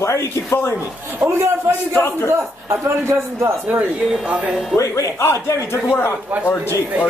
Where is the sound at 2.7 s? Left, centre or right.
Right.